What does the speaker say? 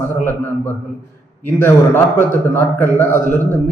மகர லக்ன நண்பர்கள் இந்த ஒரு 48 நாட்கள்ல அதிலிருந்து.